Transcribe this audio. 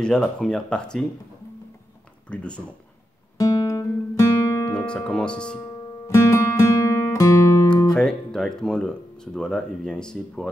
Déjà la première partie, plus doucement. Donc ça commence ici. Après, directement ce doigt-là, il vient ici pour